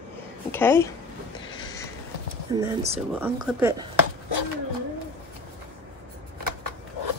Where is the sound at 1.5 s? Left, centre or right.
Centre.